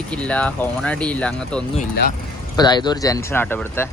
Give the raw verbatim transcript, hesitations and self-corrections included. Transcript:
ഇല്ല, ഹോണടിയില്ല, അങ്ങനത്തെ ഒന്നുമില്ല. ഇപ്പോൾ ഇതൊരു ജംഗ്ഷൻ ആട്ടോ ഇവിടുത്തെ.